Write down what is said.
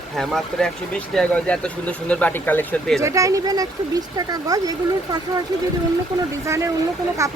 হ্যাঁ, মাত্র 120 টাকা গজে এত সুন্দর সুন্দর বাটিক কালেকশন পেয়ে যাচ্ছেন। যেটাই নেবেন 120 টাকা গজ। এগুলোর পাশাপাশি যদি অন্য কোনো ডিজাইনের অন্য কোনো কাপড়।